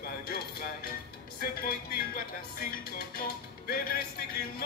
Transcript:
Sbaglio fai, se poi ti guardassi intorno, vedresti che il